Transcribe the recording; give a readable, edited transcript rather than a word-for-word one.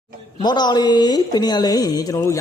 မော်တာလေးပင်နေလဲရင်ကျွန်တော်တို့